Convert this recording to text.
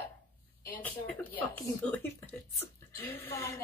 Answer, yes. I fucking believe this. Do you find